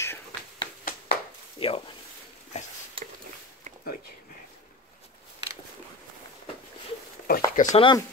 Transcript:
Jó, ez az. Úgy. Úgy, köszönöm.